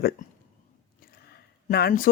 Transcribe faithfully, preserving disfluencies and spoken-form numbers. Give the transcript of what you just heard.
நான்.